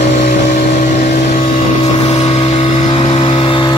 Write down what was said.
(no speech)